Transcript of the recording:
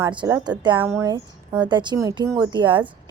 मार्चला, तर त्यामुळे त्याची मीटिंग होती आज.